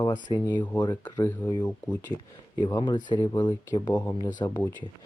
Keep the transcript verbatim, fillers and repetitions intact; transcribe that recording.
Сині гори кригою укуті, і вам, лицарі великі, Богом не забуті.